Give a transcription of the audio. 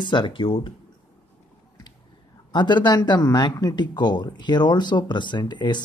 Circuit, other than the magnetic core, here also present a